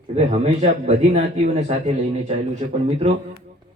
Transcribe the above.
કે ભાઈ હંમેશા બધી જ્ઞાતિઓને સાથે લઈને ચાલ્યું છે. પણ મિત્રો,